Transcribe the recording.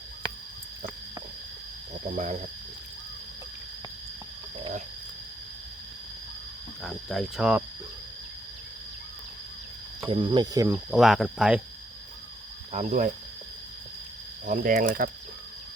พอประมาณครับ ตามใจชอบ เค็มไม่เค็มก็ว่ากันไป ตามด้วย หอมแดงเลยครับ